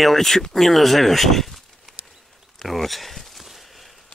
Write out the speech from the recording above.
Мелочью не назовешь. Вот.